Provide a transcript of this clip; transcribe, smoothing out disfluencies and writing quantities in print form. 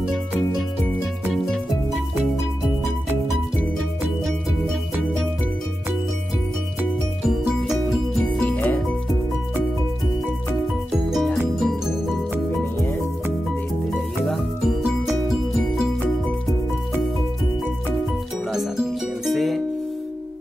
बिल्कुल इजी है, time consuming बिल्कुल भी नहीं है, देखते जाइएगा थोड़ा सा पेशेंस से।